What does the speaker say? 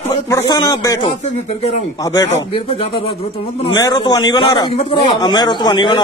परेशान, आप बैठो। आपसे मैं फिर कह रहा हूँ। हाँ, बैठो। आप मेरे पे ज्यादा रुतबा मत बनाओ। मैं रुतबा नहीं बना रहा। मत करो। हाँ, मैं रुतबा नहीं बना।